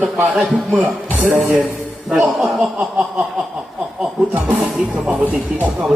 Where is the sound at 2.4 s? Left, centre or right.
Centre.